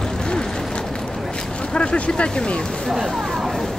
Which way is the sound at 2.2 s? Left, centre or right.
Left.